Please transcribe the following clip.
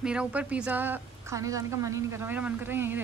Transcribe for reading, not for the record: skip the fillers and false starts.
मेरा ऊपर पिज़्ज़ा खाने जाने का मन ही नहीं कर रहा, मेरा मन कर रहा है यहीं।